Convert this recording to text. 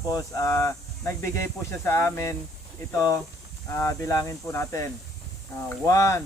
Tapos, nagbigay po siya sa amin ito, bilangin po natin. 1,